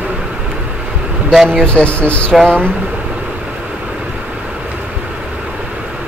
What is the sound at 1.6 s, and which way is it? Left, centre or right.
Speech, left.